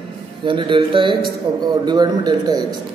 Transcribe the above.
यानी delta x और divide में डेल्टा एक्स।